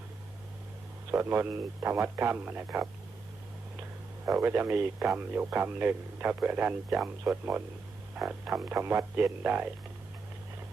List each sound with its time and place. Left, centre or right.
1.1 s speech: right
4.4 s speech: right
8.5 s speech: right